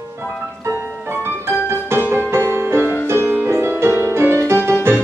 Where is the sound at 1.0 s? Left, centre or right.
Right.